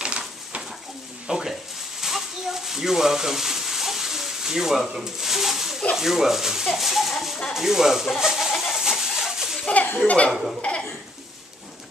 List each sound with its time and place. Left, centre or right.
1.2 s a sound: centre
5.9 s speech: centre
7.5 s bird: centre
10.0 s speech: left